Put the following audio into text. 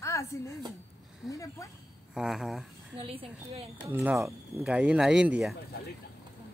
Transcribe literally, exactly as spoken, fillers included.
Ah, sí le dicen. Mire pues. Ajá. No le dicen criolla entonces. No, gallina india.